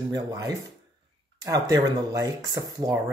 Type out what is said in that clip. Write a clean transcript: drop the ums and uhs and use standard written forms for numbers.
In real life, out there in the lakes of Florida.